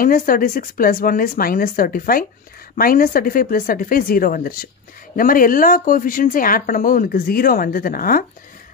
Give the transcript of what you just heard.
Minus 36 plus 1 is minus 35, minus 35 plus 35 0 வந்துருச்சு. இந்த மாதிரி எல்லா கோஎஃபிஷியன்ஸையும் ஆட் பண்ணும்போது உனக்கு 0 வந்ததுன்னா.